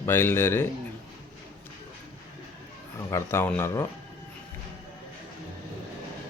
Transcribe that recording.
బయలుదేరి కడతా ఉన్నారు.